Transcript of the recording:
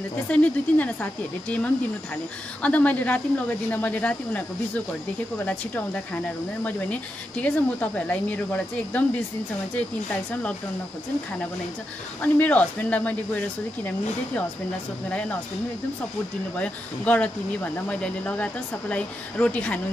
त्यसरी नै दुई तिनजना साथीहरूले टेमा पनि दिनु थाल्यो। अन्त मैले राति पनि लगाइदिँदा मैले राति उनीहरूको बिजोकहरू देखेको बेला छिटो आउँदा खानाहरू हुँदैन। मैले भने ठिकै छ, म तपाईँहरूलाई मेरोबाट चाहिँ एकदम 20 दिनसम्म चाहिँ 3 तारिकसम्म लकडाउन नखोल्छ नि खाना बनाइन्छ। अनि मेरो हस्बेन्डलाई मैले गएर सोधेँ, किनभने निदै थियो हस्बेन्डलाई सोध्नुलाई। अनि हस्बेन्डले पनि एकदम सपोर्ट दिनुभयो, गर तिमी भन्दा मैले अहिले लगातार सबैलाई रोटी खानु।